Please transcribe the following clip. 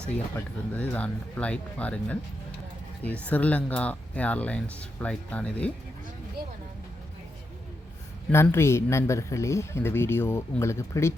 செய்யப்பட்டிருந்தது தான் ஃப்ளைட். பாருங்கள், இது ஸ்ரீலங்கா ஏர்லைன்ஸ் ஃப்ளைட் தான் இது. நன்றி நண்பர்களே, இந்த வீடியோ உங்களுக்கு பிடித்த.